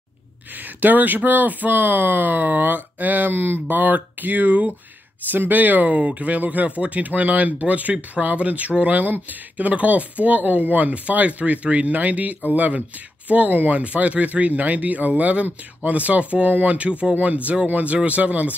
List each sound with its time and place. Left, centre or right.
0.6 s speech: right
3.6 s speech: right
5.9 s speech: right
16.4 s speech: right
16.7 s speech: right